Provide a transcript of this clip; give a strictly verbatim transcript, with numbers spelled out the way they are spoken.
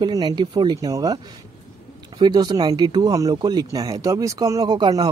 पहले ninety four लिखना होगा, फिर दोस्तों नाइन्टी टू हम लोग को लिखना है। तो अभी इसको हम लोग को करना होगा।